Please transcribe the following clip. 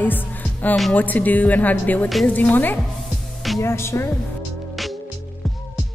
What to do and how to deal with this. Do you want it? Yeah, sure.